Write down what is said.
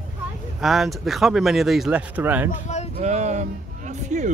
And there can't be many of these left around. A few.